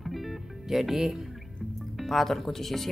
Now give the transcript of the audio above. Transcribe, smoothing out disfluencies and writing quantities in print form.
Jadi pengaturan kunci sisi.